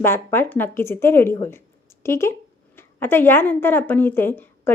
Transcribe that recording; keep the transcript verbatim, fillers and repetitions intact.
Back part नक्कीच इथे ready होईल. ठीक आहे, आता यानंतर आपण इथे.